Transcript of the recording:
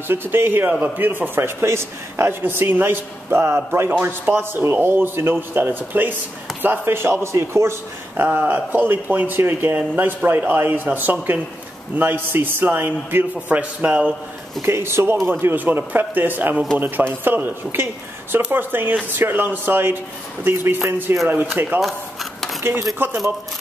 So today here I have a beautiful fresh plaice. As you can see, nice bright orange spots that will always denote that it's a plaice. Flatfish, obviously, of course. Quality points here again, nice bright eyes, not sunken, nice sea slime, beautiful fresh smell. Okay, so what we're going to do is we're going to prep this and we're going to try and fillet it. Okay, so the first thing is skirt along the side, these wee fins here I would take off. Okay, so cut them up.